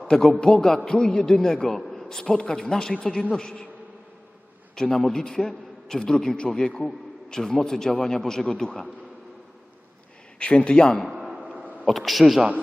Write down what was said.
Tego Boga Trójjedynego spotkać w naszej codzienności. Czy na modlitwie, czy w drugim człowieku, czy w mocy działania Bożego Ducha. Święty Jan od Krzyża.